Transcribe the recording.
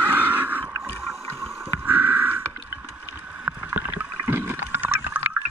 (no speech)